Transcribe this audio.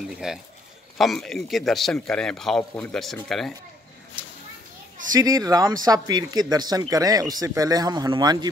है। हम इनके दर्शन करें, भावपूर्ण दर्शन करें, श्री रामसा पीर के दर्शन करें। उससे पहले हम हनुमान जी।